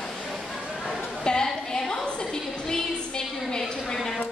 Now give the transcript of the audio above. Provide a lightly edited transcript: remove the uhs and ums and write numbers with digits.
Bev Amos, if you could please make your way to ring number